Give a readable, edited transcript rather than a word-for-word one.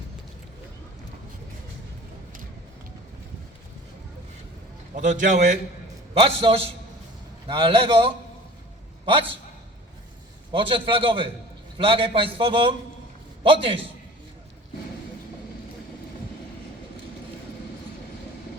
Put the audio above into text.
Pododdziały, baczność, na lewo, patrz, poczet flagowy, flagę państwową podnieść.